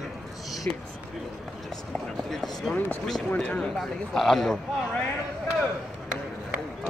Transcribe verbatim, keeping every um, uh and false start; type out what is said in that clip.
Shit. Don't even scoop one time. I, I know.